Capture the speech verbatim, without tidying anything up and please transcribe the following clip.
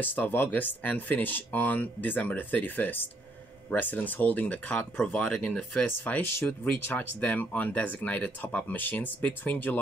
Of August and finish on December the thirty-first. Residents holding the card provided in the first phase should recharge them on designated top-up machines between July.